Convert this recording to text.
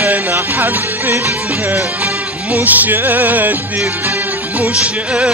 أنا حبيتها، مش قادر مش.